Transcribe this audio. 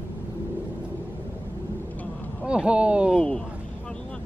Oh!